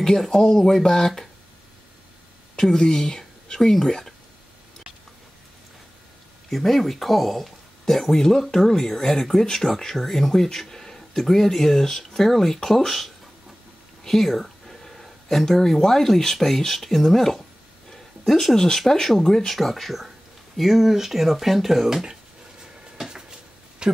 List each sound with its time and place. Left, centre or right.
0.0 s speech: centre
2.8 s speech: left
6.5 s speech: centre
7.8 s speech: centre
18.4 s speech: centre
23.8 s a sound: right